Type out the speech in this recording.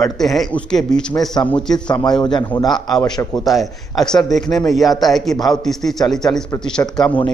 बढ़ते हैं, उसके बीच में समुचित समायोजन होना आवश्यक होता है। अक्सर देखने में यह आता है कि भाव 30-30, 40-40% कम होने।